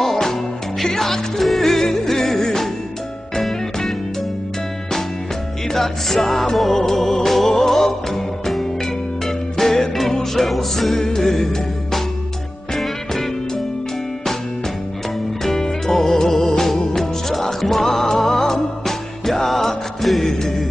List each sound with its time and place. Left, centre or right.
0.0 s music: left
5.7 s music: centre
9.8 s music: centre
10.5 s music: centre
12.7 s music: centre
15.4 s music: centre
17.8 s music: centre